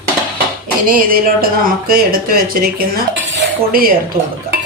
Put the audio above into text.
ഇനി ഇതിലോട്ട് നമുക്ക് എടുത്തു വെച്ചിരിക്കുന്ന പൊടി ചേർത്ത് കൊടുക്കാം.